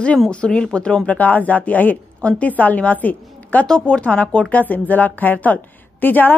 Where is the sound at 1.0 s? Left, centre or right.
Left.